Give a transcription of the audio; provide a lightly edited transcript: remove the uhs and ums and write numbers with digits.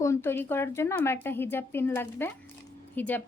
কোন তৈরি করার জন্য আমার একটা হিজাব পিন লাগবে। হিজাব।